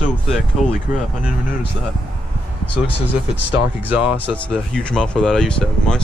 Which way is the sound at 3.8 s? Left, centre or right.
Centre.